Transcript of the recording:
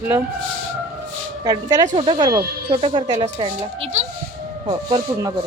आपलं काढ त्याला, छोटं कर भाऊ, छोटं कर त्याला स्टँडला. इथून. हो, कर पूर्ण कर.